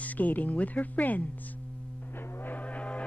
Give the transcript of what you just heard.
Skating with her friends.